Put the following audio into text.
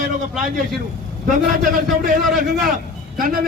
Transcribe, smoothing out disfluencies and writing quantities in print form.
ఒక ప్లాన్ చేసిరు. దొంగలంతా కలిసినప్పుడు ఏదో రకంగా కన్న.